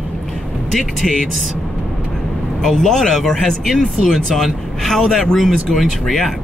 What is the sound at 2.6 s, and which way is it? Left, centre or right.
Speech, centre.